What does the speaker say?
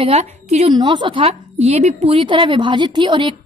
कि जो 900 था ये भी पूरी तरह विभाजित थी और एक।